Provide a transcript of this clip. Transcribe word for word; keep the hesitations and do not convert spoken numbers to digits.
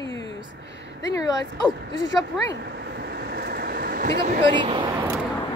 Use. Then you realize, oh, there's a drop of rain. Pick up your hoodie.